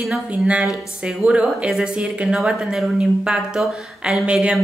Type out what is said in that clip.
Final seguro, es decir, que no va a tener un impacto al medio ambiente.